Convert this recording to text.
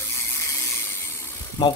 Một.